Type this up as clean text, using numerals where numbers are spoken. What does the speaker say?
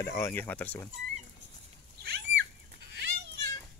Oh, nggih, matur suwun.